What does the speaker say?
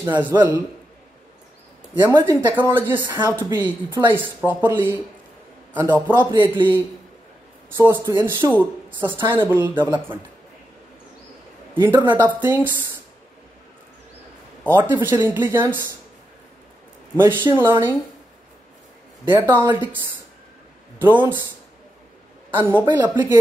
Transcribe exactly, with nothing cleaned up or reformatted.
As well. Emerging technologies have to be utilized properly and appropriately so as to ensure sustainable development. Internet of Things, artificial intelligence, machine learning, data analytics, drones, and mobile applications.